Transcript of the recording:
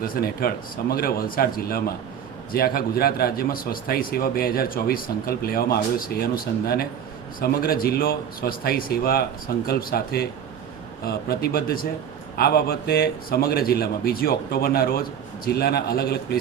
માર્ગદર્શન હેઠળ સમગ્ર વલસાડ જિલ્લામાં જે આખા ગુજરાત રાજ્યમાં સ્વચ્છતા હી સેવા 2024 સંકલ્પ લેવામાં આવ્યો છે, એ અનુસંધાને સમગ્ર જિલ્લો સ્વચ્છતા હી સેવા સંકલ્પ સાથે પ્રતિબદ્ધ છે. આ બાબતે સમગ્ર જિલ્લામાં 2 ઓક્ટોબરના રોજ જિલ્લાના અલગ અલગ પ્લેસ.